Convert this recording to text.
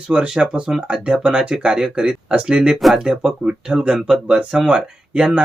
वर्षापासून अध्यापनाचे कार्य करीत असलेले प्राध्यापक विठ्ठल गणपत बरसमवाड यांना.